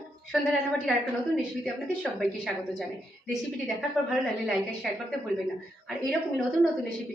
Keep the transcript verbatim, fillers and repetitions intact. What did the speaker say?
সন্ধ্যা রান্নাবাটির আরেকটা নতুন রেসিপিতে আপনাদের সবাইকে স্বাগত জানাই। রেসিপিটি দেখার পর ভালো লাগলে লাইক আর শেয়ার করতে ভুলবেন না। আর এরকমই নতুন নতুন রেসিপি।